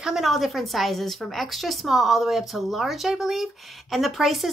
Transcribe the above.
Come in all different sizes, from extra small all the way up to large, I believe. And the price is